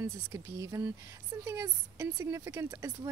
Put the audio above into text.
This could be even something as insignificant as